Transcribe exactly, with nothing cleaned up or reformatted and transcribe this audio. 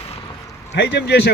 High jump చేసావు.